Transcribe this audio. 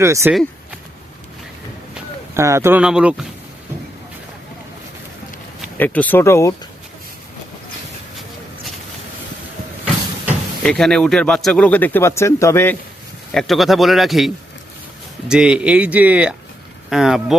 রয়েছে তুলনামূলক একটু ছোট উট। এখানে উটের বাচ্চাগুলোকে দেখতে পাচ্ছেন। তবে একটা কথা বলে রাখি যে এই যে।